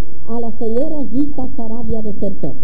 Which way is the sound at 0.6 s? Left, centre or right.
Centre.